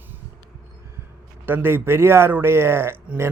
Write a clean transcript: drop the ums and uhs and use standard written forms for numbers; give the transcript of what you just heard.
தந்தை பெரியாருடைய.